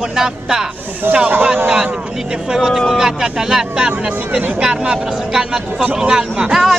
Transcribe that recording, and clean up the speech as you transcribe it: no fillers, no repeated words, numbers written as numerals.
Con nafta. Chao, basta, te prendiste fuego, te colgaste hasta lasta. Renaciste en el karma, pero sin calma tu fucking alma.